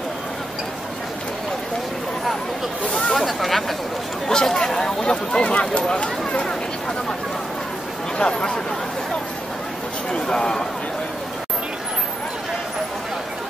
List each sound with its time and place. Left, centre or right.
2.9 s speech: centre
4.3 s speech: centre
8.2 s speech: left
10.1 s speech: centre